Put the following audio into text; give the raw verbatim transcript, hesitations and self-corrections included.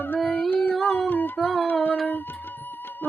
নেই অন্তরে।